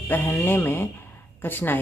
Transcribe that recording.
पहनने में कठिनाई।